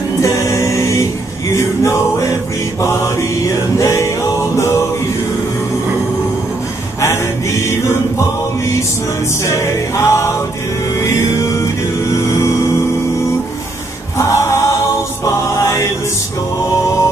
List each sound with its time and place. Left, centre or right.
0.2 s a capella: left
1.5 s music: left
7.0 s music: left
14.1 s choir: left
15.2 s music: left